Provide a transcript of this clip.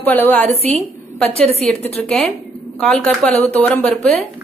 அளவு அரிசி, பச்சரிசி எடுத்துட்டு இருக்கேன். 1/4 கப் அளவு துவரம்பருப்பு.